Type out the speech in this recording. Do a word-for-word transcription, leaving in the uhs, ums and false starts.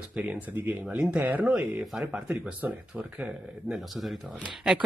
Esperienza di game all'interno e fare parte di questo network eh, nel nostro territorio. Ecco.